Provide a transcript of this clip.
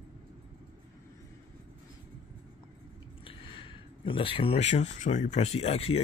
And that's commercial. So you press the X here.